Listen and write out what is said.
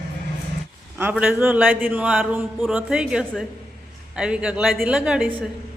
આપણે જો લાદીનો આ રૂમ પૂરો થઈ ગયો છે. આવી કાંઈક લાદી લગાડી છે.